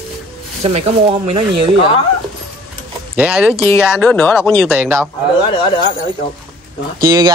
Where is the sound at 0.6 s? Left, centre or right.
Centre.